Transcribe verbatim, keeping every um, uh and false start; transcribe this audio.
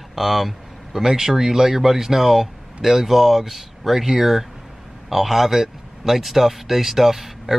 Um, but make sure you let your buddies know, daily vlogs right here. I'll have it. Night stuff, day stuff,